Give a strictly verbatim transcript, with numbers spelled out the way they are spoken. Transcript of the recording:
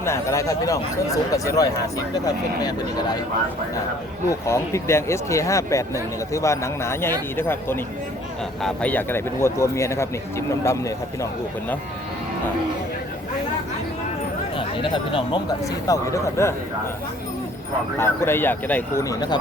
หน้าก็ได้ครับพี่น้องส่วนสูงกับสี่ร้อยห้าสิบนะครับส่วนแม่ตัวนี้ก็ได้ อ่าลูกของพริกแดง เอส เค ห้าแปดหนึ่งเนี่ยก็ถือว่าหนังหนาใหญ่ดีนะครับตัวนี้อ่าถ้าใครอยากจะได้เป็นวัวตัวเมียนะครับนี่จิ้มดำๆเนี่ยครับพี่น้องลูกเพิ่นเนาะ อ่า อ่านี่นะครับพี่น้องนมกับซีเต้าอยู่ด้วยครับเด้ออ่า ถ้าผู้ใดอยากจะได้คู่นี้นะครับ